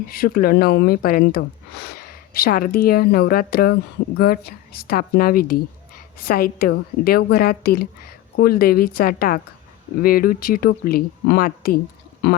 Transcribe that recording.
शुक्ल नवमीपर्यंत. शारदीय नवरात्र घट स्थापना विधी. साहित्य: देवघरातील कुलदेवीचा टाक, वेडूची टोपली, माती.